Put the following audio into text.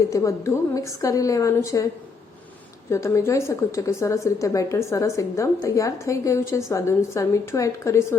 રીતે બધું મિક્સ કરી લેવાનું છે. જો તમે જોઈ શકો છો કે સરસ રીતે બેટર સરસ એકદમ તૈયાર થઈ ગયું છે. સ્વાદ અનુસાર મીઠું એડ કરીશું.